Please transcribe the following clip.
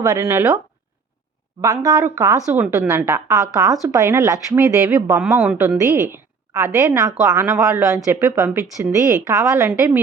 భరిణెలో బంగారు కాసు ఉంటుందంట. ఆ కాసు పైన లక్ష్మీదేవి బొమ్మ ఉంటుంది. అదే నాకు ఆనవాళ్ళు అని చెప్పి పంపించింది. కావాలంటే.